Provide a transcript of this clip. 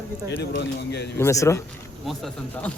ಹೇಳಿ ಬ್ರೋ, ನೀವು ಹಂಗೆ. ನಿಮ್ಮ ಹೆಸರು? ಮೋಸಸ್ ಅಂತ.